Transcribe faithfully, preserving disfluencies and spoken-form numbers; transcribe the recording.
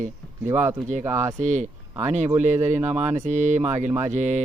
दिवा तुझे कासी आणि बोले जरी न मानसी मागील माझे.